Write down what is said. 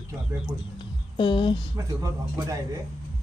จอดไปพุ่น เออ มาถึงรถออกบ่ได้เด้